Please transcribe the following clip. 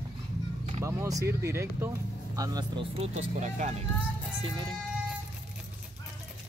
Vamos a ir directo a nuestros frutos por acá, amigos. Así, miren.